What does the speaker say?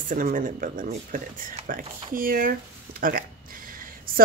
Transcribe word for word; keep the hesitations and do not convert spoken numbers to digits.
In a minute, but let me put it back here. Okay. So.